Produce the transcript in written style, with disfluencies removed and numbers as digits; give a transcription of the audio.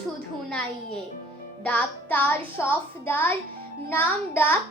শুধু নাইয়ে, ডাক্তার সফদার নাম ডাক।